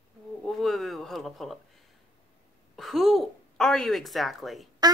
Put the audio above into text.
Wait, wait, wait, hold up, hold up. Who are you exactly?